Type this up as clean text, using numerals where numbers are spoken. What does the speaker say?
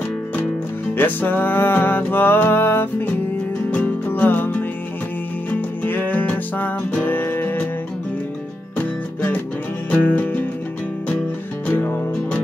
Yes, I'd love for you to love me. Yes, I'm begging you to beg me. Get on.